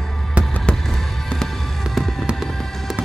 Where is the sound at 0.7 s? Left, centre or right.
Centre.